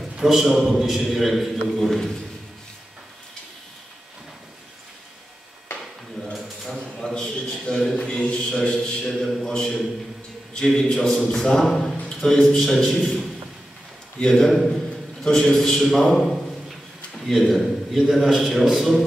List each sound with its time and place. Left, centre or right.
0.2 s a man's voice: centre
6.3 s mechanisms: centre
7.0 s a sound: left
10.7 s a man's voice: centre
12.7 s a man's voice: centre
14.2 s a man's voice: centre
16.0 s a man's voice: centre